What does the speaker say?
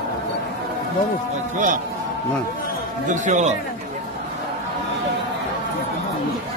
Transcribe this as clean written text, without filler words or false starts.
ବାବୁ।